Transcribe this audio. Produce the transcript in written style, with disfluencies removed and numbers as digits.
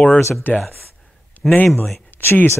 Horrors of death, namely Jesus.